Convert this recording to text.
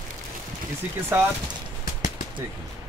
इसी के साथ देखिए।